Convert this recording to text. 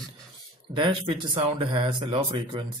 Dash pitch sound has low frequency.